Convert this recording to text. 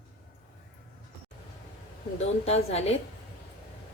2 तास झालेत.